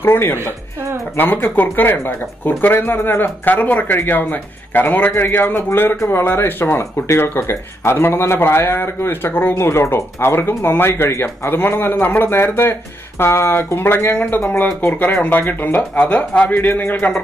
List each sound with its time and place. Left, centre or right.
0.0 s speech: left
15.4 s speech: left